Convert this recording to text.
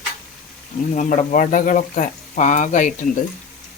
അങ്ങനെ നമ്മുടെ വടകളൊക്കെ പാകമായിട്ടുണ്ട്.